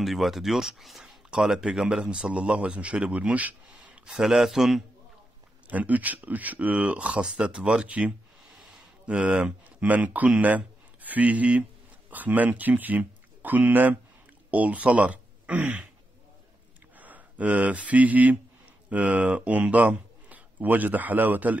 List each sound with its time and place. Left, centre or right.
0.0 s speech: centre
5.7 s speech: right
16.9 s speech: right